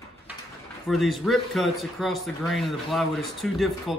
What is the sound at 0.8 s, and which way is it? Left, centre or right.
Speech, centre.